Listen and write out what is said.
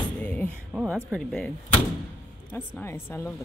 See. Oh, that's pretty big. That's nice. I love the